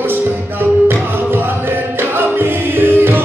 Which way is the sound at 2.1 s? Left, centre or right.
Right.